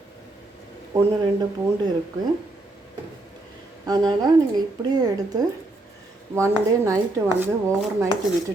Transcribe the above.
1-2 பூண்டு இருக்குது. அதனால் நீங்கள் இப்படியே எடுத்து one day night வந்து ஓவர் நைட்டு விட்டு.